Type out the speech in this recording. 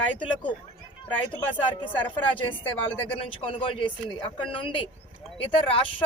రైతులకు రైతు బజార్కి సరఫరా చేస్తే వాళ్ళ దగ్గర నుంచి కొనుగోలు చేసింది. అక్కడ నుండి ఇతర రాష్ట్రాల